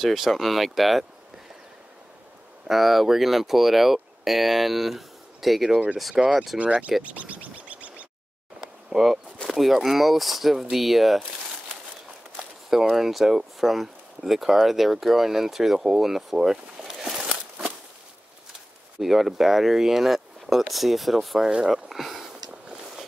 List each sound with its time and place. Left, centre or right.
0.0 s speech: centre
2.7 s speech: centre
6.6 s speech: right
8.5 s a sound: centre
9.4 s speech: centre
12.6 s speech: centre
18.9 s speech: centre
21.6 s a sound: centre